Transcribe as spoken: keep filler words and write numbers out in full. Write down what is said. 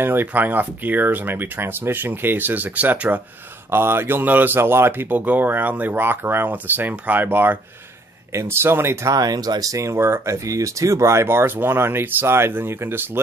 Manually prying off gears or maybe transmission cases, et cetera. Uh, you'll notice that a lot of people go around, they rock around with the same pry bar. And so many times I've seen where if you use two pry bars, one on each side, then you can just lift.